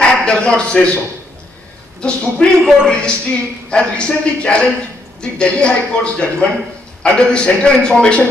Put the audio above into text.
Act does not say so. The Supreme Court Registry has recently challenged the Delhi High Court's judgment under the Central Information